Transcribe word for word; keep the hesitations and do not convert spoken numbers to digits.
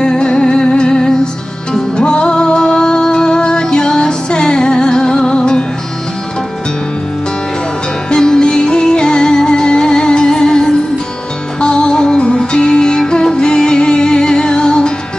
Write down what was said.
Toward yourself. In the end, all will be revealed.